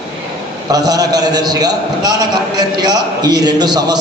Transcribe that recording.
ప్రధాన కార్యదర్శిగా ఈ 2 సంవత్సరాలు.